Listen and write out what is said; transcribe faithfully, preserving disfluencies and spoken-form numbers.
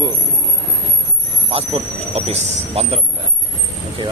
Passport office Battaramulla, ஓகேவா?